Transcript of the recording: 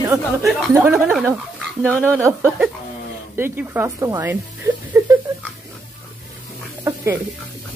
No, no, no, no, no, no, no, no, no. I think you crossed the line. Okay.